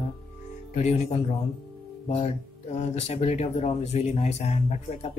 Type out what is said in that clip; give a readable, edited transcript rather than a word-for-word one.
Dirty Unicorn ROM, but the stability of the ROM is really nice and battery backup